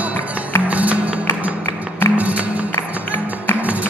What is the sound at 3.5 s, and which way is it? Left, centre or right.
Music, right.